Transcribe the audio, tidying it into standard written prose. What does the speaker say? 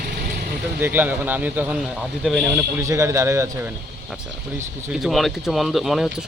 ওটা তো দেখলাম, এখন আমি তো এখন হাত দিতে পারি না, ওখানে পুলিশের গাড়ি দাঁড়িয়ে আছে ওখানে। আচ্ছা। পুলিশ কিছু কিছু মনে হচ্ছে।